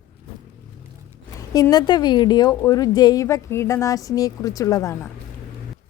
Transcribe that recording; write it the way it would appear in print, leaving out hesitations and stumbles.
ഇന്നത്തെ വീഡിയോ ഒരു ജൈവ കീടനാശിനിയെക്കുറിച്ചുള്ളതാണ്.